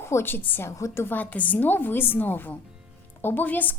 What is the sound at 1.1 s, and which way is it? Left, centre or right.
A woman's voice, left.